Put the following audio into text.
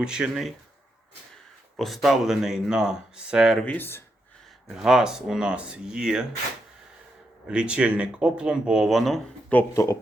Включений, поставлений на сервіс. Газ у нас є. Лічильник опломбовано, тобто.